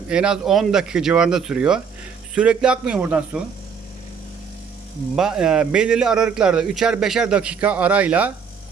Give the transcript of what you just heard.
En az 10 dakika civarında sürüyor. Sürekli akmıyor buradan su. Belirli aralıklarda 3'er 5'er dakika arayla.